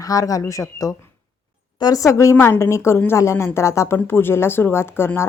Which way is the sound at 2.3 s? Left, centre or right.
Left.